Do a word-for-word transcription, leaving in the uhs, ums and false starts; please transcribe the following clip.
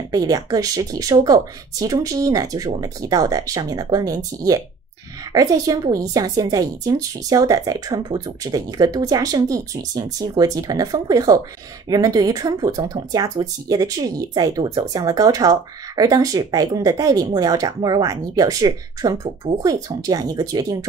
被两个实体收购，其中之一呢就是我们提到的上面的关联企业。而在宣布一项现在已经取消的在川普组织的一个度假胜地举行七国集团的峰会后，人们对于川普总统家族企业的质疑再度走向了高潮。而当时白宫的代理幕僚长莫尔瓦尼表示，川普不会从这样一个决定中。